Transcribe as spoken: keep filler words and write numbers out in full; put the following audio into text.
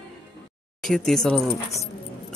Cute, these little